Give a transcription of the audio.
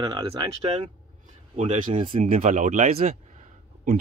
Dann alles einstellen. Und da ist jetzt in dem Fall laut leise. Und